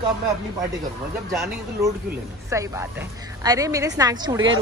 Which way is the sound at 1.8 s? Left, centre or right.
Centre.